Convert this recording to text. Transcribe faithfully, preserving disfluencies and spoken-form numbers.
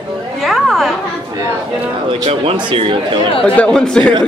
Yeah. Yeah, like that one serial killer. Like that one serial